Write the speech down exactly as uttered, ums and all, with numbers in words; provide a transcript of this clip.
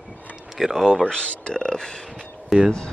Get all of our stuff. Is.